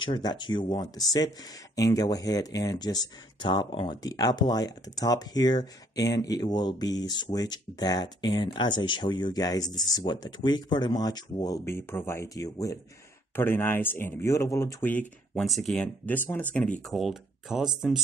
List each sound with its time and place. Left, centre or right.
0.0 s speech: centre